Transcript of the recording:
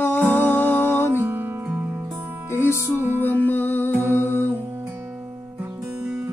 Nome em sua mão.